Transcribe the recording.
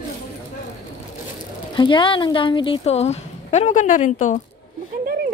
Ayan, ang dami dito, oh. Pero maganda rin to. Maganda rin.